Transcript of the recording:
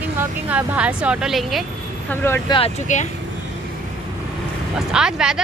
Walking और बाहर से ऑटो लेंगे। हम रोड पे आ चुके हैं। बस आज वेदर।